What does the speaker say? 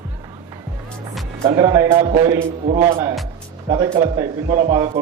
சங்கரநயினார் கோயில் உருவான கதைக்களத்தை பின்புலமாக.